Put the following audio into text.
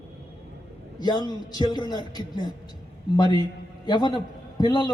Young children are kidnapped. మరి యవ్వన పిల్లలు.